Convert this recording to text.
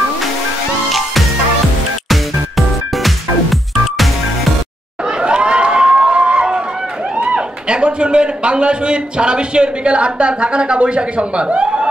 এখন শুনবেন বাংলা সহিত সারা বিশ্বের বিকেল 8টার ঢাকা ঢাকা বৈশাখী সংবাদ।